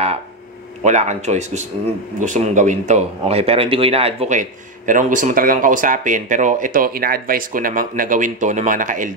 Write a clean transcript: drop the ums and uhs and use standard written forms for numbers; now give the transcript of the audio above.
Wala kang choice. Gusto mong gawin to. Okay, pero hindi ko ina-advocate. Pero kung gusto mo talagang kausapin, pero ito, ina-advise ko na gawin to ng mga naka-LDR.